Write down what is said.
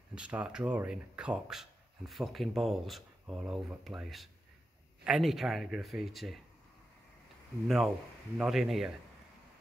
And start drawing cocks and fucking balls all over the place. Any kind of graffiti. No, not in here.